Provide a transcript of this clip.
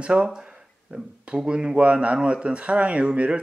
부군과 나누었던 사랑의 의미를.